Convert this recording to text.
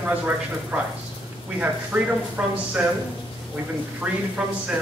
Resurrection of Christ. We have freedom from sin. We've been freed from sin.